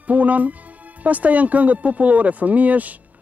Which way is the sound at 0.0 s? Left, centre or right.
Right.